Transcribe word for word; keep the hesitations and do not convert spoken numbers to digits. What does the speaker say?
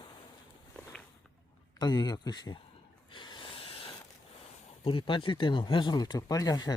딱 여기가 끝이에요. 물이 빠질 때는 회수를 좀 빨리 하셔야.